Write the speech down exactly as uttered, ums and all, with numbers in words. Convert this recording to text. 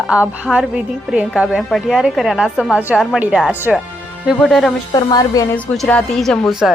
આભાર વિધિ પ્રિયંકાબેન પઢિયારે કર્યાના સમાચાર મળી રહ્યા છે. Reporter Ramesh Parmar, BNS Gujarati, Jambusar.